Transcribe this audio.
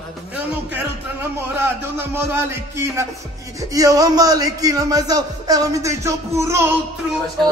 Eu não quero outra namorada, eu namoro a Arlequina. E eu amo a Arlequina, mas ela me deixou por outro.